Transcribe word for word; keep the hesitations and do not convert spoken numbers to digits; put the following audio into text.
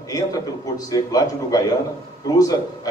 Entra pelo Porto Seco, lá de Uruguaiana, cruza.